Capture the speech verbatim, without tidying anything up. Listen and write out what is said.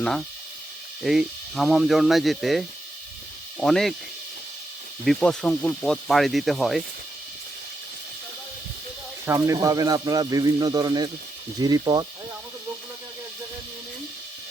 না, এই হামহাম ঝর্ণায় যেতে অনেক বিপদসংকুল পথ পাড়ি দিতে হয়। সামনে পাবেন আপনারা বিভিন্ন ধরনের ঝিরিপথ।